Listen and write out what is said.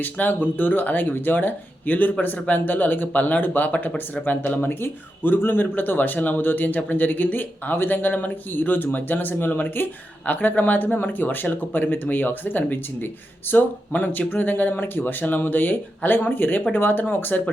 కృష్ణా, గుంటూరు, అలాగే విజయవాడ, ఏలూరు పరిసర ప్రాంతాలు, అలాగే పల్నాడు, బాపట్ల పరిసర ప్రాంతాల్లో మనకి ఉరుములు మెరుపులతో వర్షాలు నమోదవుతాయని చెప్పడం జరిగింది. ఆ విధంగానే మనకి ఈరోజు మధ్యాహ్నం సమయంలో మనకి అక్కడక్కడ మాత్రమే మనకి వర్షాలకు పరిమితమయ్యే అవకాశం కనిపించింది. సో మనం చెప్పిన విధంగానే మనకి వర్షాలు నమోదయ్యాయి. అలాగే మనకి రేపటి వాతావరణం ఒకసారి.